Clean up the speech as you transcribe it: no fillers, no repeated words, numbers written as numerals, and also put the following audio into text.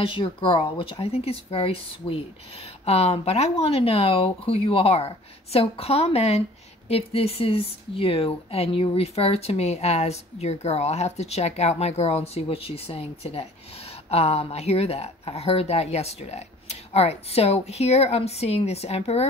Your girl, which I think is very sweet. But I want to know who you are. So comment if this is you and you refer to me as your girl. I have to check out my girl and see what she's saying today. I hear that. I heard that yesterday. All right. So here I'm seeing this Emperor.